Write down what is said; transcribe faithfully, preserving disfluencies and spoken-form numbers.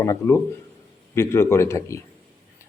পোনাগুলো বিক্রয় করে থাকি।